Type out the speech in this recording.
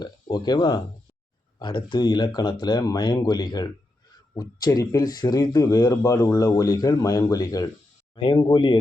ஓகேவா? அடுத்து இலக்கணத்தில் மயங்கொலிகள். உச்சரிப்பில் சிறிது வேறுபாடு உள்ள ஒலிகள் மயங்கொலிகள். மயங்கொலி.